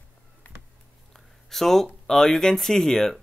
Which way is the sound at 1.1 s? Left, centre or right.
Centre.